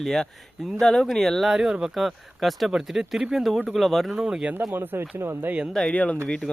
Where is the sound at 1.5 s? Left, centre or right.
Centre.